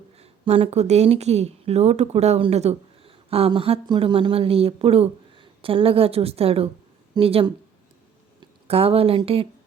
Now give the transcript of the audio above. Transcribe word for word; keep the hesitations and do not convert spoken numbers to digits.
మనకు దేనికి లోటు కూడా ఉండదు. ఆ మహాత్ముడు మనల్ని ఎప్పుడూ చల్లగా చూస్తాడు. నిజం. కావాలంటే.